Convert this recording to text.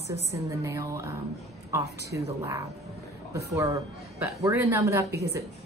Also send the nail off to the lab before, but we're gonna numb it up because it